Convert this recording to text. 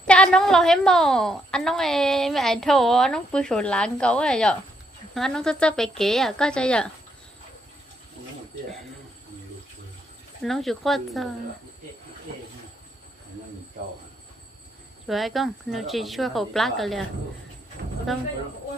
Chắc anh nóng lo hết mồ, anh nóng em mẹ thổ, anh nóng bự sổ láng cậu rồi vậy. Anh nóng rất rất bị kế à, có chơi vậy. Anh nóng chỉ qua thôi. Rồi con, nó chỉ chua khẩu black rồi liền. Xong.